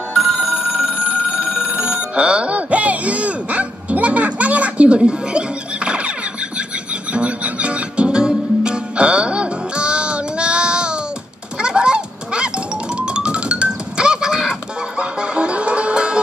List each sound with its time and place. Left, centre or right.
0.1 s telephone bell ringing: centre
1.2 s telephone bell ringing: left
1.7 s speech: centre
5.9 s squeal: centre
7.1 s music: right
11.6 s a sound: centre
12.9 s music: centre